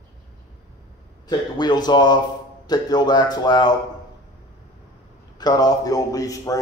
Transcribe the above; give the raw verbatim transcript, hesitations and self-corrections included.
Take the wheels off, take the old axle out, cut off the old leaf spring.